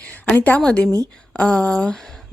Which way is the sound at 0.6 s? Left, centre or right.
Centre.